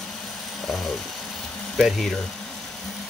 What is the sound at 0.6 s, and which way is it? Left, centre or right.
Vehicle, centre.